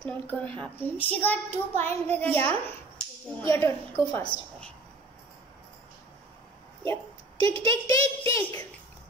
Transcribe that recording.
Not gonna happen. She got 2 points because. Yeah. Your turn. Go fast. Yep. Take, take, take, take.